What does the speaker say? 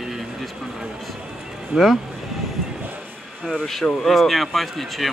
Здесь понравится. Да? Хорошо. Здесь не опаснее, чем.